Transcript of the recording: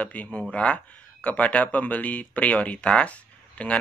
Lebih murah kepada pembeli prioritas dengan.